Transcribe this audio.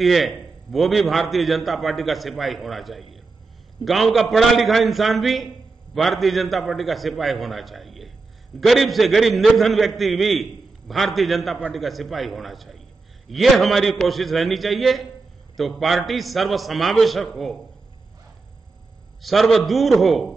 है वो भी भारतीय जनता पार्टी का सिपाही होना चाहिए। गांव का पढ़ा लिखा इंसान भी भारतीय जनता पार्टी का सिपाही होना चाहिए। गरीब से गरीब निर्धन व्यक्ति भी भारतीय जनता पार्टी का सिपाही होना चाहिए। ये हमारी कोशिश रहनी चाहिए। तो पार्टी सर्वसमावेशक हो, सर्वदूर हो।